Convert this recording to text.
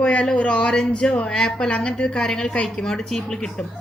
പോയാൽ ഒരു ഓറഞ്ചോ ആപ്പിൾ അങ്ങനത്തെ കാര്യങ്ങൾ കഴിക്കും, അവിടെ ചീപ്പിൽ കിട്ടും.